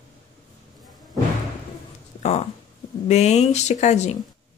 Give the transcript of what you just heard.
Ó, bem esticadinho.